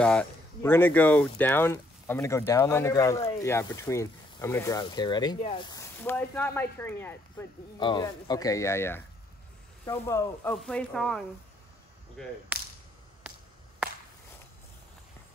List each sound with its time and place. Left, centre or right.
0.0 s speech: centre